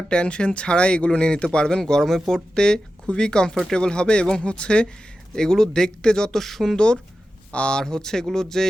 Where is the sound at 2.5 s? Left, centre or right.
Left.